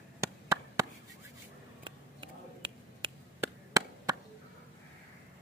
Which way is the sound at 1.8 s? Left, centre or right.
Right.